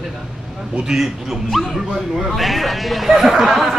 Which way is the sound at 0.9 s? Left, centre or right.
Centre.